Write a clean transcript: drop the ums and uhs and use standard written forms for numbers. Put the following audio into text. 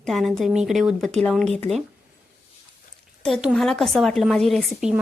त्यानंतर मी इकडे उदबत्ती लावून घेतले. तर तुम्हाला कसं वाटलं माझी रेसिपी?